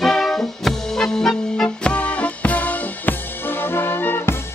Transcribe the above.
(no speech)